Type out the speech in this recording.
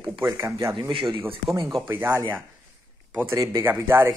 Oppure il campionato. Invece io dico, siccome in Coppa Italia potrebbe capitare.